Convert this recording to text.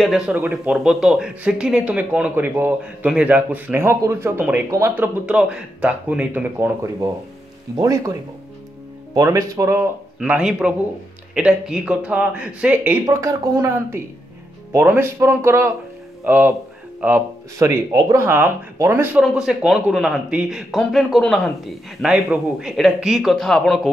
ଦେଶର ଗୋଟେ ପର୍ବତ, ସେଠି ନେଇ ତୁମେ କ'ଣ କରିବ? ତୁମେ ଯାହାକୁ ସ୍ନେହ କରୁଛ, ତୁମର ଏକମାତ୍ର ପୁତ୍ର, ତାକୁ ନେଇ ତୁମେ କ'ଣ କରିବ? ବଳି କରିବ। ପରମେଶ୍ୱର ନାହିଁ ପ୍ରଭୁ, ଏଇଟା କି କଥା? ସେ ଏଇ ପ୍ରକାର କହୁନାହାନ୍ତି। ପରମେଶ୍ୱରଙ୍କର, ସରି, ଅବ୍ରହାମ ପରମେଶ୍ୱରଙ୍କୁ ସେ କ'ଣ କରୁନାହାନ୍ତି? କମ୍ପ୍ଲେନ୍ କରୁନାହାନ୍ତି। ନାଇଁ ପ୍ରଭୁ, ଏଇଟା କି କଥା ଆପଣ?